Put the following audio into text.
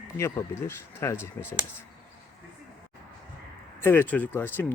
Yapabilir. Tercih meselesi. Evet çocuklar, şimdi